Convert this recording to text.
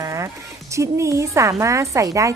ชิ้นนี้สามารถใส่ได้